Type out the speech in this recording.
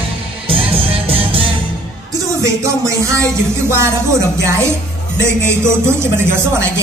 Kính thưa quý vị, con 12 dự cái qua đã có độc giải. Đề nghị cô chú chị mình được số lại.